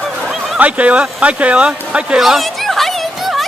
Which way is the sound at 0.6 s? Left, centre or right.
Centre.